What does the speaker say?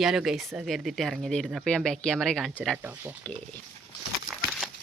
Guys, അത് കരുതിയിട്ട് ഇറങ്ങിയതായിരുന്നു. അപ്പോൾ ഞാൻ ബാക്ക് ക്യാമറ കാണിച്ചു തരാം കേട്ടോ. അപ്പോൾ ഓക്കെ.